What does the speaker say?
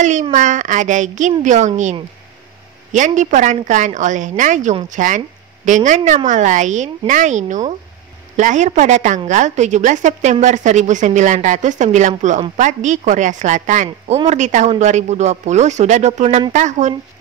Kelima ada Kim Byung-in yang diperankan oleh Na Jung Chan dengan nama lain Nainu, lahir pada tanggal 17 September 1994 di Korea Selatan. Umur di tahun 2020 sudah 26 tahun.